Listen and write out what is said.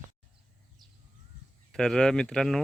तर मित्रांनो.